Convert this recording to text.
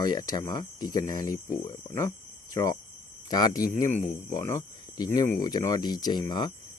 ရဲ့အထက်မှာဒီဂဏန်းလေးပို့ရပေါ့နော်ဆိုတော့ဒါဒီနှစ်မူပေါ့နော်ဒီနှစ်မူကိုကျွန်တော်ဒီချိန်မှာ။